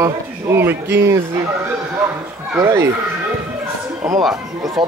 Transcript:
1h15, por aí. Vamos lá, pessoal.